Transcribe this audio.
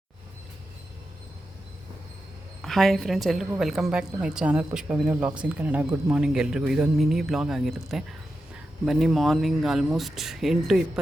Hi friends, ಎಲ್ರಿಗೂ welcome back to my channel Pushpa Vinu Vlogs in Kannada. Good morning ಎಲ್ರಿಗೂ. ಇದೊಂದು mini vlog ಆಗಿರುತ್ತೆ. ಬನ್ನಿ, morning almost 8:20.